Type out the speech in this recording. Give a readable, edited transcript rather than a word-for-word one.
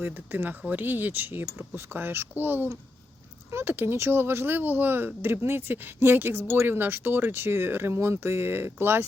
Дитина хворіє чи пропускає школу. Ну, таке, нічого важливого, дрібниці, ніяких зборів на штори чи ремонти класів.